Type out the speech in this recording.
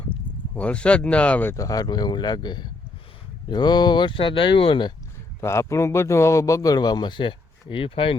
વરસાદ ના આવે તો સારું એવું લાગે છે. જો વરસાદ આવ્યો ને તો આપણું બધું હવે બગડવામાં છે, એ ફાઇન.